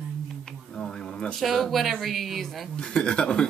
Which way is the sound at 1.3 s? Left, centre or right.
Centre.